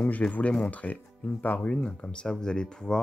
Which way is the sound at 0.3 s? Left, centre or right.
Left.